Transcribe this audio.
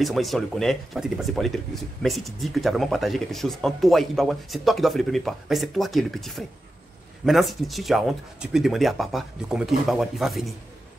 Seulement ici on le connaît, tu vas te dépasser pour aller te. Mais si tu dis que tu as vraiment partagé quelque chose en toi et Iba One, c'est toi qui dois faire le premier pas. Mais c'est toi qui es le petit frère. Maintenant, si tu as honte, tu peux demander à papa de convoquer Iba One, il va venir.